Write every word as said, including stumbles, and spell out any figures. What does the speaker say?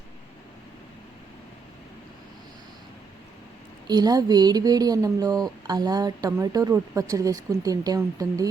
ఇలా వేడి వేడి అన్నంలో అలా టొమాటో రోటి పచ్చడి వేసుకుని తింటే ఉంటుంది.